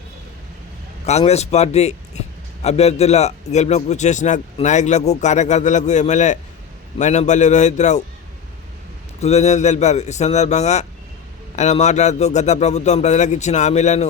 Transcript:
Congress party అభ్యర్థుల గెలుపునకు కృషి చేసిన నాయకులకు, కార్యకర్తలకు ఎమ్మెల్యే మైనంపల్లి రోహిత్రావు కృతజ్ఞతలు తెలిపారు. ఈ సందర్భంగా ఆయన మాట్లాడుతూ గత ప్రభుత్వం ప్రజలకు ఇచ్చిన హామీలను